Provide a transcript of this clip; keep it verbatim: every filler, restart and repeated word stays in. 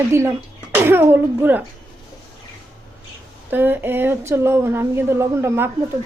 দিলাম হলুদ গুঁড়া। তো এ হচ্ছে লবণ। আমি কিন্তু লবণটা মাপ মতো।